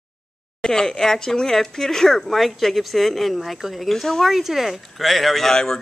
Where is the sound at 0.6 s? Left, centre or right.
Centre.